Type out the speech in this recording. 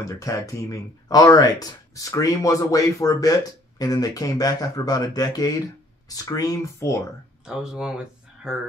They're tag teaming. All right. Scream was away for a bit, and then they came back after about a decade. Scream 4. That was the one with her.